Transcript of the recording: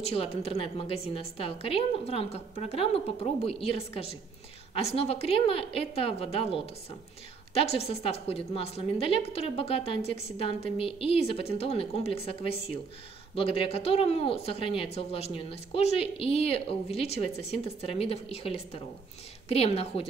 Получила от интернет-магазина Style Korean в рамках программы «Попробуй и расскажи». Основа крема – это вода лотоса. Также в состав входит масло миндаля, которое богато антиоксидантами, и запатентованный комплекс Аквасил, благодаря которому сохраняется увлажненность кожи и увеличивается синтез церамидов и холестерола. Крем находится